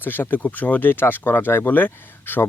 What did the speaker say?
সাথে খুব সহজেই চাষ করা যায় বলে সব।